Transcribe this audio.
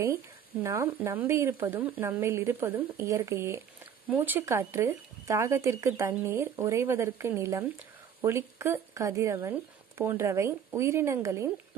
நாம் நம்பியிருப்பதும் நம்மில் இருப்பதும் இயற்கையே. மூச்சுக்காற்று, தாகத்திற்கு தண்ணீர், உறைவதற்கு நிலம், ஒளிக்கு கதிரவன் போன்றவை உயிரினங்களின்.